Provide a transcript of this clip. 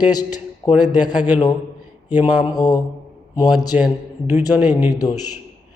Test করে দেখা গেল ইমাম ও মুয়াজ্জিন দুইজনেই নির্দোষ।